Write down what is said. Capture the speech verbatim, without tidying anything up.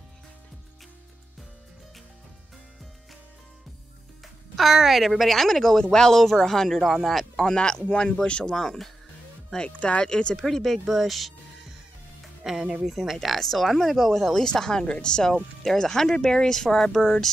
All right, everybody, I'm gonna go with well over a hundred on that, on that one bush alone. Like that, it's a pretty big bush and everything like that. So I'm gonna go with at least a hundred. So there's a hundred berries for our birds.